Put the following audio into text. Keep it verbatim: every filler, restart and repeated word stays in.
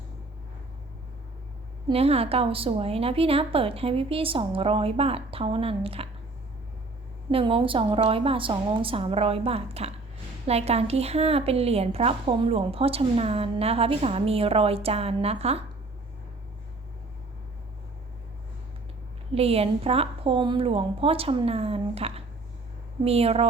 เนื้อหาเก่าสวยนะพี่นะเปิดให้พี่ๆสองร้อยบาทเท่านั้นค่ะ หนึ่งองค์สองร้อยบาทสององค์สามร้อยบาทค่ะ รายการที่ห้าเป็นเหรียญพระพรหมหลวงพ่อชำนาญนะคะพี่ขามีรอยจานนะคะ เหรียญพระพรหมหลวงพ่อชำนาญค่ะ มีร